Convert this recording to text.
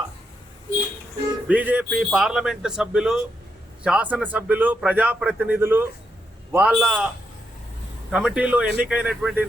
BJP parliament సభ్యులు, శాసనసభ్యులు, ప్రజాప్రతినిధులు, వాళ్ళ కమిటీలో ఎన్నికైనటువంటి